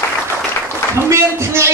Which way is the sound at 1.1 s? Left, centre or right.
Right.